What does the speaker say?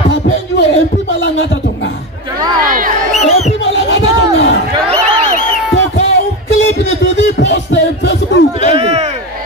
Tapenjwe MP ma Lang'ata to ng'a? MP ma Lang'ata to ng'a? To kaw clip ni to dhi post e Facebook donge.